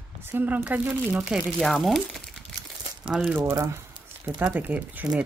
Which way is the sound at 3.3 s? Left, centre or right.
Right.